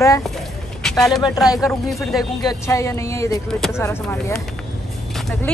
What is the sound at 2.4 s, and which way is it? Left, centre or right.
Speech, centre.